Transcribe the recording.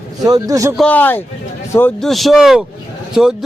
1400 কয়, 1400, 14।